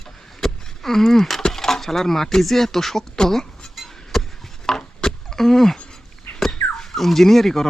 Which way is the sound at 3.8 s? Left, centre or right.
Centre.